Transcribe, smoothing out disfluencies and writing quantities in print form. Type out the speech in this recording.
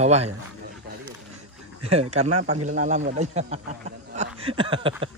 Bawah ya. Karena panggilan alam katanya.